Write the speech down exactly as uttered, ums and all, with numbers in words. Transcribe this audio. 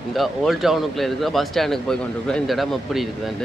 இந்த ஓல்ட் டவுனுக்குள்ளே இருக்கிற பஸ் ஸ்டாண்டுக்கு போய் கொண்டிருக்கிறோம். இந்த இடம் எப்படி இருக்குதுன்னு.